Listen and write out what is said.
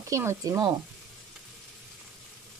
キムチも。